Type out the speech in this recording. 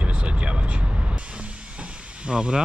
Będziemy sobie działać. Dobra.